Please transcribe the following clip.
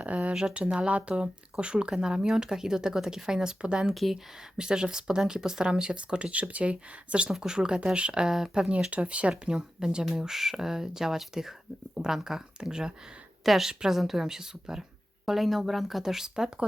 Rzeczy na lato, koszulkę na ramionczkach i do tego takie fajne spodenki. Myślę, że w spodenki postaramy się wskoczyć szybciej. Zresztą w koszulkę też pewnie jeszcze w sierpniu będziemy już działać w tych ubrankach. Także też prezentują się super. Kolejna ubranka też z Pepco.